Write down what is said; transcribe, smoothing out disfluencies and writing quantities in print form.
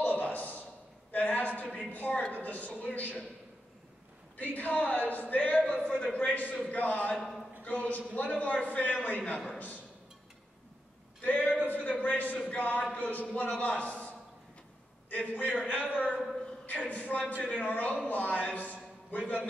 Of us that has to be part of the solution. Because there, but for the grace of God, goes one of our family members. There, but for the grace of God, goes one of us. If we are ever confronted in our own lives with a